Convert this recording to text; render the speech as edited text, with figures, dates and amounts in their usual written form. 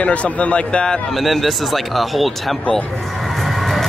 Or something like that. And then this is like a whole temple.